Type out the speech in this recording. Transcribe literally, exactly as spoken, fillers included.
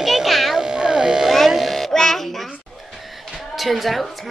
Turns out it's